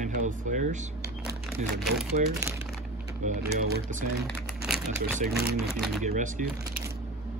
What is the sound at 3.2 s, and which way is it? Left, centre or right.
Speech, right.